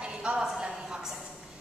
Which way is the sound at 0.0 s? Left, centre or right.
Centre.